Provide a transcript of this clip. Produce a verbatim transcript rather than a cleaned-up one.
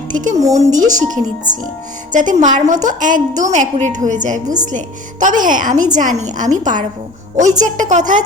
থেকে মন দিয়ে শিখে নিচ্ছি, যাতে মার মতো একদম অ্যাকুরেট হয়ে যায়, বুঝলে? তবে হ্যাঁ, আমি জানি আমি পারবো। ওই যে একটা কথা।